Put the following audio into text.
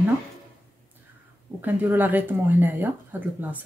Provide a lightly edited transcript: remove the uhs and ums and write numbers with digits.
هنا، وكنديروا l'arrêtement هنايا في هاد البلاصة.